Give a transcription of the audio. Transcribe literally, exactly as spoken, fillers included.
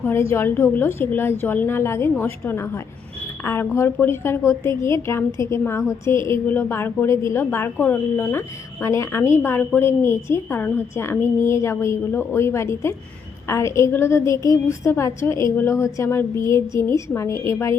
ঘরে জল ঢুকলো সেগুলো আর জল না লাগে, নষ্ট না হয়। আর ঘর পরিষ্কার করতে গিয়ে ড্রাম থেকে মা হচ্ছে এগুলো বার করে দিল, বার করলো না মানে আমি বার করে নিয়েছি, কারণ হচ্ছে আমি নিয়ে যাব এগুলো ওই বাড়িতে। আর এগুলো তো দেখেই বুঝতে পারছো এগুলো হচ্ছে আমার বিয়ের জিনিস, মানে এ বাড়ি।